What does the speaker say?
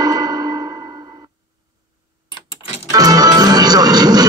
いざ尋常。